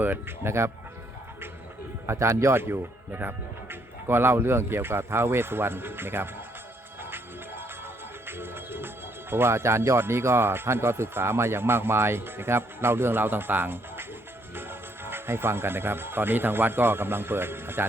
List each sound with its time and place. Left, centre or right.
0.0 s speech: right
2.0 s speech: right
7.0 s music: right
9.3 s speech: right